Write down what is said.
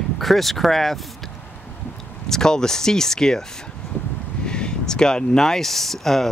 Chris Craft, it's called the Sea Skiff. It's got nice